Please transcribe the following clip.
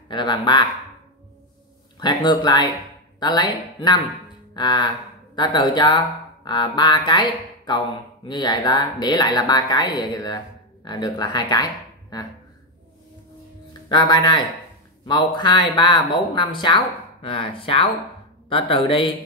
Là bằng 3. Hoặc ngược lại, ta lấy 5, ta trừ cho 3 cái, còn như vậy ta để lại là 3 cái, vậy là được là 2 cái. Rồi bài này 1 2 3 4 5 6, 6 ta trừ đi.